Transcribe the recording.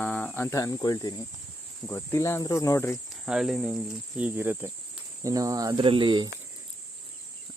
ಅಂತ ಅಂದ್ಕೊಳ್ತೀನಿ. ಗೊತ್ತಿಲ್ಲ ಅಂದರೂ ನೋಡ್ರಿ, ಹಳ್ಳಿ ಹಿಂಗೆ ಹೀಗಿರುತ್ತೆ. ಇನ್ನು ಅದರಲ್ಲಿ.